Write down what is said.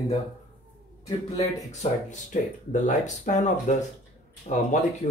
In the triplet excited state. The lifespan of the molecule.